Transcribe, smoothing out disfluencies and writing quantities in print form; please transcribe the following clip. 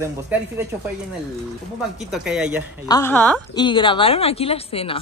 Buscar, y sí, de hecho fue ahí en el, como un banquito que hay allá. Ahí Ajá, y grabaron aquí la escena.